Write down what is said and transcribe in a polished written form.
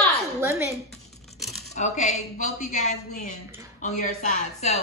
Lemon. Okay, both you guys win on your side. So.